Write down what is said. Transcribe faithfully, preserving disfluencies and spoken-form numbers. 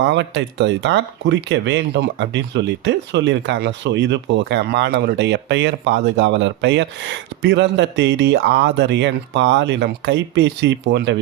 மாவட்டத்தை தான் குறிக்க வேண்டும் அப்படின்னு சொல்லிட்டு சொல்லியிருக்காங்க. ஸோ இது போக மாணவனுடைய பெயர், பாதுகாவலர் பெயர், பிறந்த தேதி, ஆதார் எண், பாலினம், கைபேசி போன்ற.